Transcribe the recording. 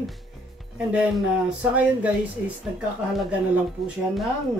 And then sa ngayon guys is nagkakahalaga na lang po siya ng